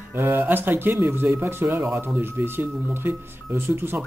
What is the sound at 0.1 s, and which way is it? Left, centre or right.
Speech, right.